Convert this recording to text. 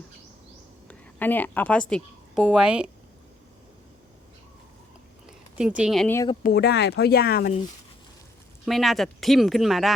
อันเนี้ยเอาพลาสติกปูไว้ จริง ๆ อันนี้ก็ปูได้ เพราะหญ้ามันไม่น่าจะทิ่มขึ้นมาได้